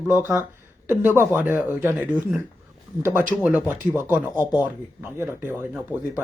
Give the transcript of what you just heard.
ဘျီခါ တနၢၤဘၣ်ပှၤဒီး န့ၣ်ဒုး နတဘၣ်ဆိကမိၣ်လၢပှၤထံပှၤကီၢ်န့ၣ် အီပီတဂ့ၤ. ယအဲၣ်ဒိးတဲပှၤကညီဖိသ့ၣ်တဖၣ်.